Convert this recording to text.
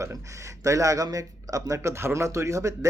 পারেন, তাইলে আগামী আপনার একটা ধারণা তৈরি হবে।